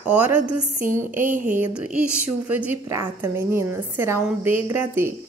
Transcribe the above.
Hora do Sim, enredo e chuva de prata, meninas. Será um degradê.